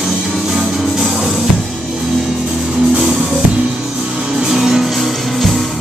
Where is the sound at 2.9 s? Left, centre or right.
Right; by 5.7 s centre.